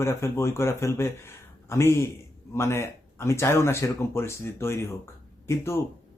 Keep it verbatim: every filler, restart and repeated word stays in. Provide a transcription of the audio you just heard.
করে ফেলবে, ওই করে ফেলবে। আমি মানে আমি চাইও না সেরকম পরিস্থিতি তৈরি হোক, কিন্তু।